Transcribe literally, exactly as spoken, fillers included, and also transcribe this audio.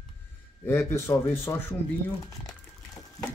É, pessoal, veio só chumbinho de